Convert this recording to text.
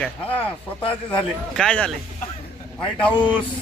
हा, स्वतःचे झाले. काय झाले? White house.